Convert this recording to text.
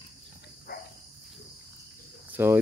So